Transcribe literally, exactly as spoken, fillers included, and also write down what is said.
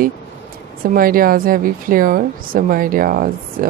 Some ideas heavy flare, some ideas